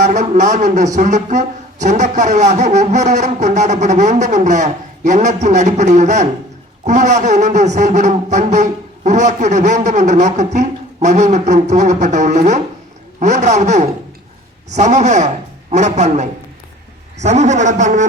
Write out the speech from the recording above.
காரணம் நாம் என்ற சொல்லுக்கு சொந்தக்காரர்களாக ஒவ்வொருவரும் கொண்டாடப்பட வேண்டும் என்ற எண்ணத்தின் அடிப்படையில் தான் குழுவாக இணைந்து செயல்படும் பண்பை உருவாக்கிட வேண்டும் என்ற நோக்கத்தில் மகிழ்முற்றம் துவங்கப்பட்ட உள்ளது. மூன்றாவது சமூக மனப்பான்மை. சமூக மனப்பான்மை.